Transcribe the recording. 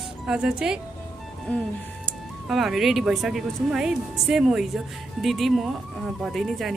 आज चाहिँ अब हामी रेडी भइसकेको छौँ है। सेम हो, हिजो दिदी म भदैनी जाने।